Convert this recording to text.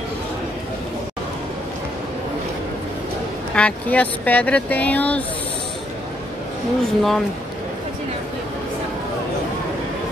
Aqui as pedras têm os nomes.